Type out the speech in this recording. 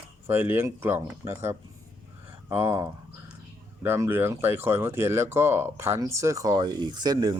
ไฟเลี้ยงกล่องนะครับ อ๋อ ดำเหลืองไปคอยหัวเทียนแล้วก็ pulser coil อีกเส้นหนึ่ง